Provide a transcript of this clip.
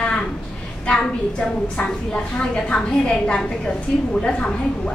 าง การบีบจมูกสั่นทีละข้างจะทำให้แรงดันไปเกิดที่หูและทำให้หู